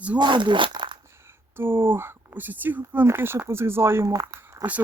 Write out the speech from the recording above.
З городу, то ось ці клинки ще позрізаємо. Ось.